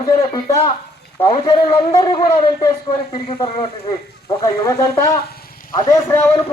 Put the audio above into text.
బహుజన బిడ్డ, బహుజనులందరినీ కూడా వెంటేసుకొని తిరుగుతున్నటువంటి ఒక యువజంట. అదే శ్రావణ్.